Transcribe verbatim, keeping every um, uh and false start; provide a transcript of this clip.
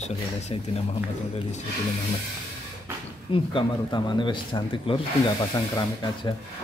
Sayyidina Muhammad wa ala Sayyidina Muhammad. Hmm, kamar utamanya wis cantik, lur, tinggal pasang keramik aja.